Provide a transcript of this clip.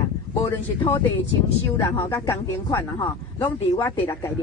无论是土地征收啦吼，佮工程款啦吼，拢伫我第六届。